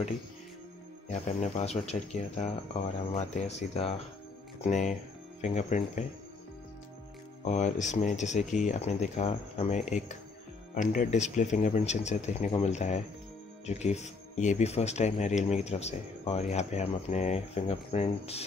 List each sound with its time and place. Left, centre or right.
1.1 s speech: left
7.4 s speech: left